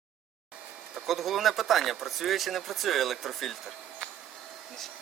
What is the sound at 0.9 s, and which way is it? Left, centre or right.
Speech, centre.